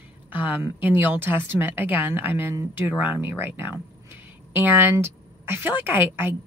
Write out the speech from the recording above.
In the Old Testament, again, I'm in Deuteronomy right now. And I feel like I